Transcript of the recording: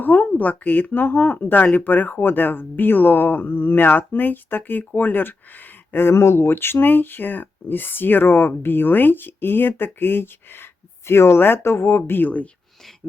Блакитного, далі переходить в біло-м'ятний такий колір, молочний, сіро-білий і такий фіолетово-білий.